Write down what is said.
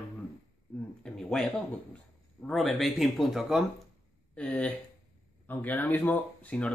En mi web, robertvaping.com. Aunque ahora mismo sin